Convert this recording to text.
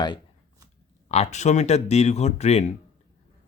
প্রায় 800 মিটার দীর্ঘ ট্রেন।